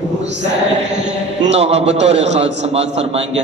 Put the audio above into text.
नौहा बतौर ख़ास समाअत फरमाएंगे।